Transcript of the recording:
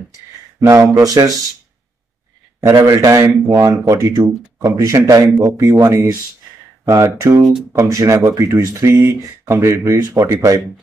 Now process arrival time 142, completion time of P1 is 2, completion time of P2 is 3, completion time is 45.